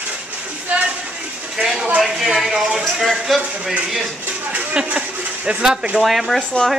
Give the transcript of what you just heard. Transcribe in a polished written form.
Candle making ain't always cracked up to be, is it? It's not the glamorous life.